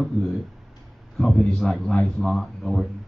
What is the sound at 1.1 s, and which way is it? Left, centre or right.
A man's voice, centre.